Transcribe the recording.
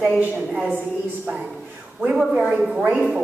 Station as the East Bank. We were very grateful.